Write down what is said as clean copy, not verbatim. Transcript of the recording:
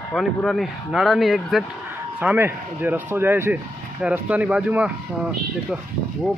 ભવાનીપુરાની નાળાની exact સામે જે રસ્તો જાય છે એ રસ્તાની બાજુમાં એક વો.